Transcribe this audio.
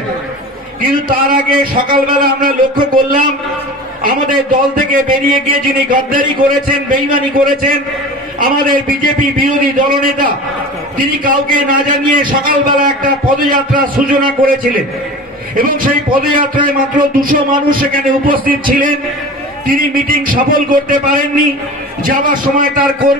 কিন্তু তার আগে সকালবেলা আমরা লক্ষ্য করলাম, আমাদের দল থেকে বেরিয়ে গিয়ে যিনি গদ্দারি করেছেন, বেইমানি করেছেন, আমাদের বিজেপি বিরোধী দলনেতা, তিনি কাউকে না জানিয়ে সকালবেলা একটা পদযাত্রার সূচনা করেছিলেন এবং সেই পদযাত্রায় মাত্র 200 মানুষ সেখানে উপস্থিত ছিলেন। তিনি মিটিং সফল করতে পারেননি। যাওয়ার সময় তার কর্মী।